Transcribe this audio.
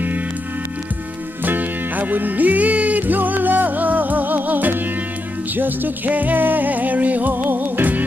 I would need your love just to carry on.